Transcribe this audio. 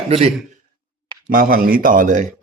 ดูดิ มาฝั่งนี้ต่อเลย